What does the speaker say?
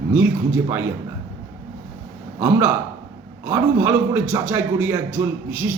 মিল খুঁজে পাই আমরা। আমরা আরও ভালো করে যাচাই করি একজন বিশিষ্ট।